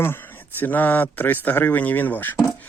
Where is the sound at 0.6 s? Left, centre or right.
Left.